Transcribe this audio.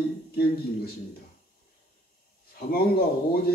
경지인 것입니다. 사망과 오제.